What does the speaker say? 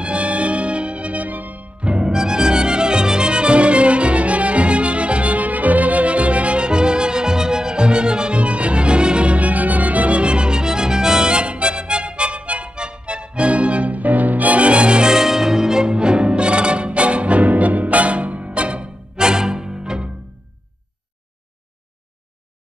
(no speech)